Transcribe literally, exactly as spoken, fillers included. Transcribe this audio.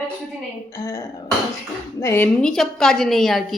ছুটি নেই। হ্যাঁ, না, এমনি সব কাজ নেই আর কি।